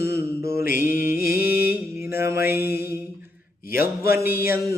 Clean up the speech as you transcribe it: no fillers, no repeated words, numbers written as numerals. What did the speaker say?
లీనమై ఎవ్వని.